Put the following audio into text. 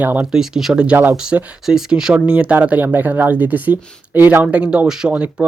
আমার তো স্ক্রিনশটের জ্বালা উঠছে। সো স্ক্রিনশট নিয়ে তাড়াতাড়ি আমরা এখানে রাশ দিতেছি। এই রাউন্ডটা কিন্তু অবশ্যই অনেক।